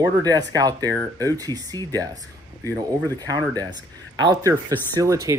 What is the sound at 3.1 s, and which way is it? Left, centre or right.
Speech, centre.